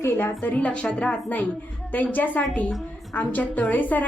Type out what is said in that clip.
केला तरी लक्षात राहत नाही, त्यांच्यासाठी आमच्या तळे.